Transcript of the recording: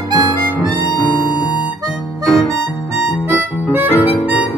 (no speech)